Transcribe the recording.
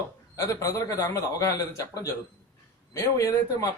లేదా ప్రజలకు దాని మీద అవగాహన లేదని చెప్పడం జరుగుతుంది. మేము ఏదైతే మా